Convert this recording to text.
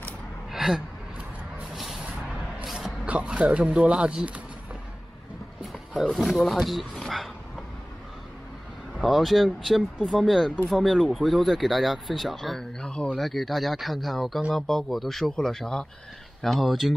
靠，还有这么多垃圾，还有这么多垃圾。好，先不方便录，回头再给大家分享啊。然后来给大家看看我刚刚包裹都收获了啥，然后经。